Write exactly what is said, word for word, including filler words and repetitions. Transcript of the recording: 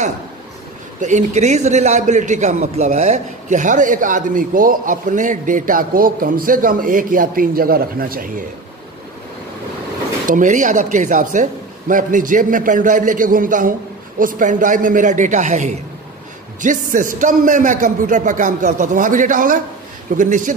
तो increase reliability का मतलब है कि हर एक आदमी को अपने डेटा को कम से कम एक या तीन जगह रखना चाहिए। तो मेरी आदत के हिसाब से मैं अपनी जेब में पेन ड्राइव लेके घूमता हूं, उस पेन ड्राइव में मेरा डेटा है ही। जिस सिस्टम में मैं कंप्यूटर पर काम करता हूं तो वहां भी डेटा होगा, क्योंकि निश्चित।